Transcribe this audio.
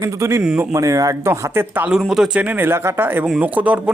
কিন্তু তিনি মানে একদম হাতের তালুর মতো চেনেন এলাকাটা এবং নখদর্পণ।